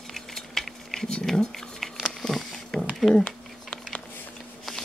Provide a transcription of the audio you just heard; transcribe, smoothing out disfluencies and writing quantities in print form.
Yeah. Oh, down here.